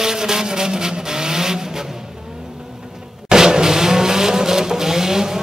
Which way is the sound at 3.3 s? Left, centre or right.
Right.